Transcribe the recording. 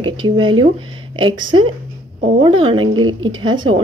Negative value. X odd ആണെങ്കിൽ it has.